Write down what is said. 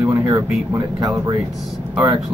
Want to hear a beep when it calibrates, or actually.